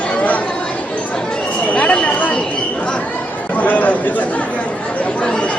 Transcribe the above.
Madam నడవాలి.